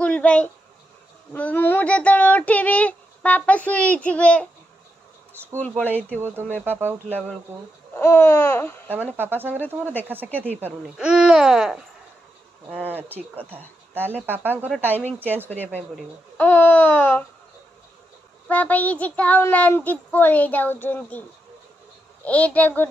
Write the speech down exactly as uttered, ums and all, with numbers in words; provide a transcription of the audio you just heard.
School ପାଇଁ। ମୁଁ ଯେତେବେଳେ ଉଠିବି, ବାପା ଶୋଇଥିବେ। ସ୍କୁଲ ପଳେଇଥିବ ତୁମେ ପାପା ଉଠିଲା ବେଳକୁ। ତାମାନେ ପାପା ସାଙ୍ଗରେ ତୁମର ଦେଖା ସାକ୍ଷାତ ହେଇପାରୁନି? ନା। ହଁ, ଠିକ କଥା। ତାହେଲେ ପାପାଙ୍କର ଟାଇମିଂ ଚେଞ୍ଜ କରିବା ପାଇଁ ପଡ଼ିବ। ବାପା କିଛି ଖାଉନାହାନ୍ତି, ପଳେଇ ଯାଉଛନ୍ତି। ଏଇଟା।